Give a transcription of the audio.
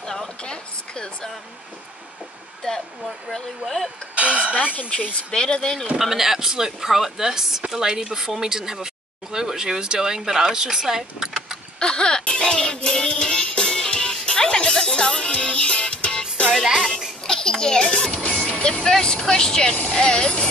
Without gas, because that won't really work. She's back and she's better than ever. I'm an absolute pro at this. The lady before me didn't have a clue what she was doing, but I was just like, Baby. I remember the song. Throwback. Yes. The first question is,